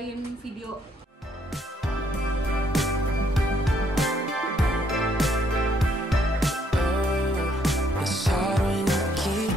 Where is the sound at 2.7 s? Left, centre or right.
Centre.